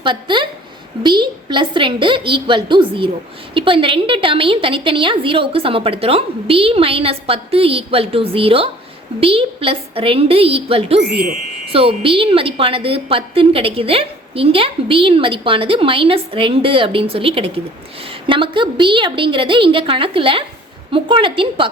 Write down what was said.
10 B plus 2 equal to 0. இப்போ இந்த ரெண்டு டேர்மையும் தனித்தனியாக ஜீரோவுக்கு சமப்படுத்துகிறோம். B minus 10 equal to 0, B plus 2 equal to 0. So பியின் மதிப்பானது 10ன்னு கிடைக்குது. இங்கே பியின் மதிப்பானது மைனஸ் 2 அப்படின்னு சொல்லி கிடைக்குது. நமக்கு பி அப்படிங்கிறது இங்கே கணக்கில் முக்கோணத்தின்